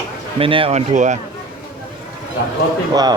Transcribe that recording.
ไม่แน่ออนทัวร์ ว้าว.